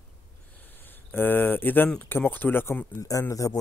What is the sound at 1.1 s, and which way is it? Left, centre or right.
Speech, left.